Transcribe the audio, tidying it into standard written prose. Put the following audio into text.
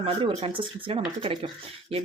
மாதிரி ஒரு கன்சிஸ்டன்சியில் நமக்கு கிடைக்கும்.